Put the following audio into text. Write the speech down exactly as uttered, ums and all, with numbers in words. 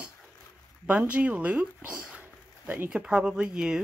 bungee loops that you could probably use.